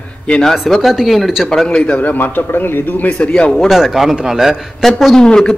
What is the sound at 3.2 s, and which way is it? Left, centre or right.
Speech, left.